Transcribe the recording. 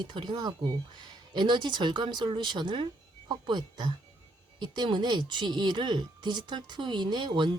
모니터링하고 에너지 절감 솔루션을 확보했다. 이 때문에 GE를 디지털 트윈의